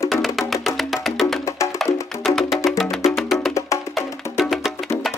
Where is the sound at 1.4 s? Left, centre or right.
Left.